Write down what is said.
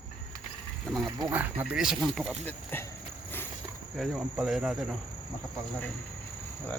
Ng mga bunga. Mabilis ang pag-update. Yan yung ampalaya natin, oh. Makapal na rin. Wala.